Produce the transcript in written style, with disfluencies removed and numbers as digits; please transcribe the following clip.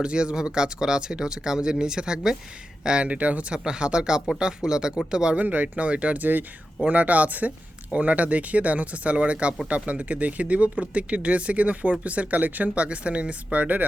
গর্জিয়াসভাবে কাজ করা আছে। এটা হচ্ছে কামিজের নিচে থাকবে অ্যান্ড এটা হচ্ছে আপনার হাতার কাপড়টা ফুল হাতা করতে পারবেন। রাইট now এটার যেই ওড়নাটা আছে, ওড়নাটা দেখিয়ে দেন হচ্ছে সালোয়ারের কাপড়টা আপনাদেরকে দেখিয়ে দিব। প্রত্যেকটি ড্রেসে কিন্তু 4 পিসের কালেকশন, পাকিস্তানি ইন্সপায়ার্ডের।